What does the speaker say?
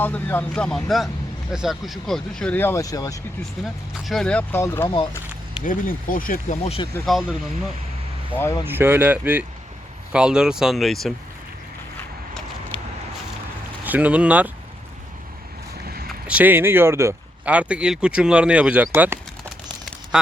Kaldıracağınız zaman da mesela kuşu koydun, şöyle yavaş yavaş git üstüne, şöyle yap kaldır ama ne bileyim poşetle moşetle kaldırdın mı o hayvan. Şöyle bir kaldırırsan reisim. Şimdi bunlar şeyini gördü. Artık ilk uçumlarını yapacaklar.